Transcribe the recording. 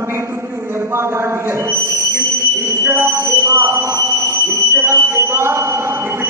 P to Q F bar dot dl. If instead of A bar, if it